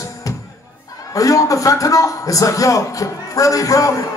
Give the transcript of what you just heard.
Are you on the fentanyl? It's like, yo, really, bro?